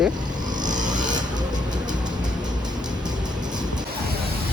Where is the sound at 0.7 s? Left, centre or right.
Centre.